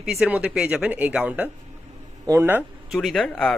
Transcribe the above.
পিসের মধ্যে পেয়ে যাবেন এই গাউনটা, ওড়না, চুড়িদার আর।